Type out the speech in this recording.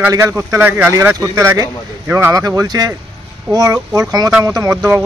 গালিগালাজ করতে লাগে এবং আমাকে বলছে ওর ক্ষমতা মতো মদ্য।